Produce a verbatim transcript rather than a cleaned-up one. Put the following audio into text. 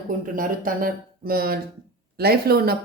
అనుకుంటున్నారు. తన లైఫ్లో ఉన్న.